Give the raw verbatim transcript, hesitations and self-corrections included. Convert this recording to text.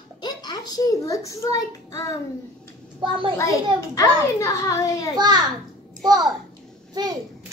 It actually looks like, um, But I'm gonna eat it like, I don't even know how they, like, Five, four, three.